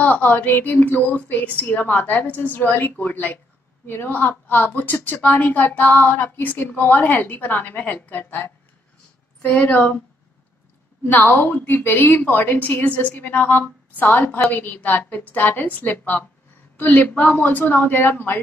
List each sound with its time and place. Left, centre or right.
0.0 s a woman's voice: left
11.1 s speech: left